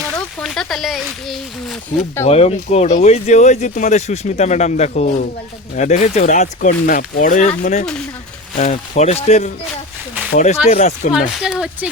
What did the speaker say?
ধরো ফোনটা তাহলে এই খুব ভয়ঙ্কর। ওই যে তোমাদের সুস্মিতা ম্যাডাম দেখো, হ্যাঁ, দেখেছো রাজকন্যা পরে মানে ফরেস্টের রাজকন্যা। ফরেস্টের হচ্ছে।